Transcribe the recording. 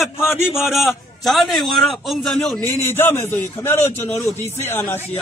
ဖာတိဘာသာဂျာနေဝါဒပုံစံမျိုးနေနေကြမယ်ဆိုရင်ခင်ဗျားတို့ကျွန်တော်တို့ဒီစစ်အာဏာရှင်။